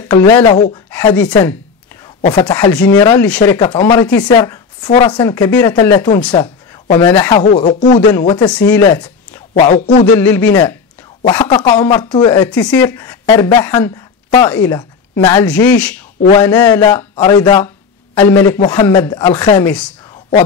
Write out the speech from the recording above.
استقلاله حديثا. وفتح الجنرال لشركة عمر تيسير فرصا كبيرة لا تنسى، ومنحه عقودا وتسهيلات وعقودا للبناء. وحقق عمر تيسير أرباحا طائلة مع الجيش ونال رضا الملك محمد الخامس.